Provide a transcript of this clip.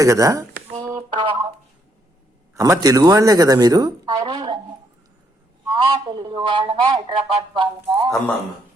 కదా? మీ అమ్మ, తెలుగు వాళ్ళే కదా మీరు? తెలుగు వాళ్ళమే, హైదరాబాద్ వాళ్ళమే. అమ్మ అమ్మ.